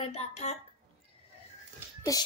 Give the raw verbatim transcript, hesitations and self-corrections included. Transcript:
My backpack. This